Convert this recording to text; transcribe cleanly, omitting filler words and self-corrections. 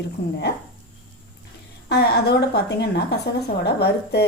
இருக்குங்க. அதோடு பார்த்திங்கன்னா கசகசாவோட வறுத்த